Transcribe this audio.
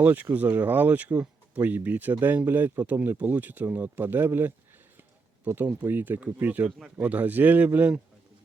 Зажигалочку, поїбіться день, блядь, потім не получится, воно відпаде, блядь. Потім поїдьте купіть от газелі, блін.